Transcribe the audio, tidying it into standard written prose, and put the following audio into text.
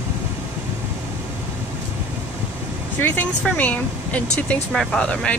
Three things for me and two things for my father. My